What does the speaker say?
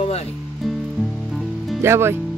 Ya voy.